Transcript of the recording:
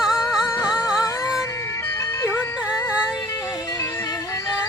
นอยู่ใต้เงา